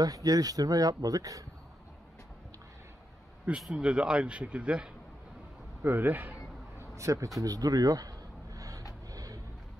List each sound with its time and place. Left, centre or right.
0.0 s speech: right
3.7 s speech: centre
5.8 s speech: right
6.8 s a sound: right
7.3 s speech: right
8.5 s vehicle: right